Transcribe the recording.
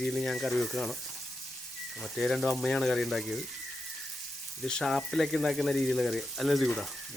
രീതിയിൽ ഞാൻ കറി വെക്കുകയാണ്. മറ്റേ രണ്ടും അമ്മയാണ് കറി ഉണ്ടാക്കിയത്. ഇത് ഷാപ്പിലൊക്കെ ഉണ്ടാക്കുന്ന രീതിയിലുള്ള കറി അല്ലേ ശ്രീകൂട്ടാ?